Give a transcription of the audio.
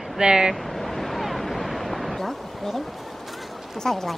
There. Small, medium. What size would you like?